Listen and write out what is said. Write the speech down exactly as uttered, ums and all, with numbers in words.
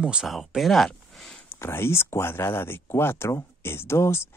Vamos a operar. Raíz cuadrada de cuatro es dos.